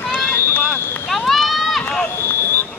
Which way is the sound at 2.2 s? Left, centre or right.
Left.